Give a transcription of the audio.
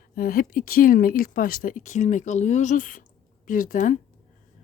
Hep iki ilmek, ilk başta iki ilmek alıyoruz birden.